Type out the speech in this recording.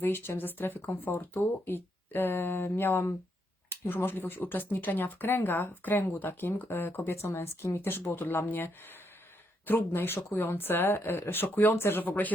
Wyjściem ze strefy komfortu i miałam już możliwość uczestniczenia w kręgu takim kobieco-męskim i też było to dla mnie trudne i szokujące, że w ogóle się